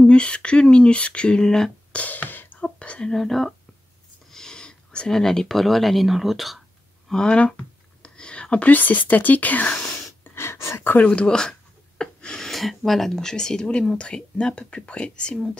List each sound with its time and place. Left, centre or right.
0.0 s speech: left
1.9 s music: left
2.6 s whispering: left
3.1 s speech: centre
4.3 s a sound: centre
5.2 s speech: centre
7.1 s speech: centre
7.3 s a sound: left
8.7 s speech: left
10.2 s a sound: left
10.8 s speech: left
11.1 s speech: centre
12.0 s a sound: centre
12.4 s speech: centre